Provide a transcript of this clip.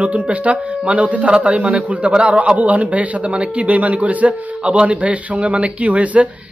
নতুন পেজটা মানে অতি তাড়াতাড়ি মানে খুলতে পারে। আর আবু হানিফ ভাইয়ের সাথে মানে কি বেইমানি করেছে, আবু হানিফ ভাইয়ের সঙ্গে মানে কি হয়েছে।